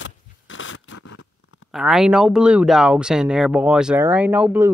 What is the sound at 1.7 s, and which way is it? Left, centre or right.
Speech, centre.